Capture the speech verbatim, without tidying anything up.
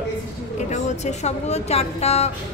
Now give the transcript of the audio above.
এটা হচ্ছে সবগুলো চারটা।